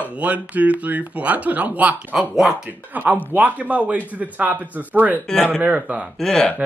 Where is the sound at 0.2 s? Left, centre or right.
Centre.